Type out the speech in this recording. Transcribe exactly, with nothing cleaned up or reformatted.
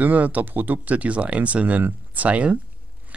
Summe der Produkte dieser einzelnen Zeilen.